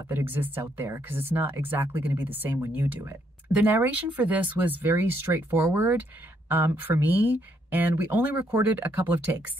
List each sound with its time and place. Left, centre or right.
0.1 s speech: right